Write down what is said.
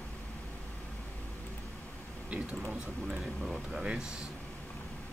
Listo, vamos a poner el juego otra vez.